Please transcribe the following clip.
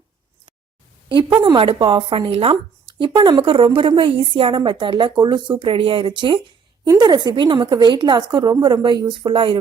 இப்போ நம்ம அடுப்பை ஆஃப் பண்ணிடலாம். இப்போ நமக்கு ரொம்ப ரொம்ப ஈஸியான மெத்தடில் கொள்ளு சூப் ரெடி ஆயிருச்சு. இந்த ரெசிபி நமக்கு வெயிட் லாஸ்க்கு ரொம்ப ரொம்ப யூஸ்ஃபுல்லாக இருக்கும்.